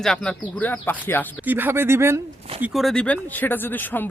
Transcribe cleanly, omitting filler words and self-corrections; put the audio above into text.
যে আপনার পুকুরে আর পাখি আসবে। কিভাবে দিবেন, কি করে দিবেন, সেটা যদি সম্ভব।